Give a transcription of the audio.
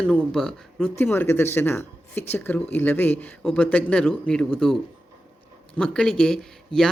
ಒಬ್ಬ ವೃತ್ತಿ ಮಾರ್ಗದರ್ಶನ ಶಿಕ್ಷಕರು ಇಲ್ಲವೇ ಒಬ್ಬ ತಜ್ಞರು ನೀಡುವುದು. ಮಕ್ಕಳಿಗೆ.